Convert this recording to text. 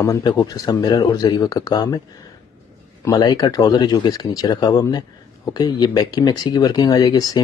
दामन पे खूबसूरत सा मिरर और जरीवा का काम है। मलाई का ट्राउजर है जो कि इसके नीचे रखा हुआ हमने। ओके, ये बैक की मैक्सी की वर्किंग आ जाएगी। सेम।